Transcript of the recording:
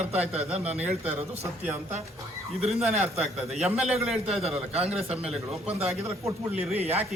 ಅರ್ಥ ಆಗ್ತಾ ಇದೆ ನಾನು ಹೇಳ್ತಾ ಇರೋದು ಸತ್ಯ ಅಂತ. ಇದರಿಂದಾನೇ ಅರ್ಥ ಆಗ್ತಾ ಇದೆ. MLAಗಳು ಹೇಳ್ತಾ ಇದಾರಲ್ಲ, ಕಾಂಗ್ರೆಸ್ MLAಗಳು, ಒಪ್ಪಂದ ಆಗಿದ್ರೆ ಕೊಟ್ಬಿಡ್ಲಿ ರೀ, ಯಾಕೆ?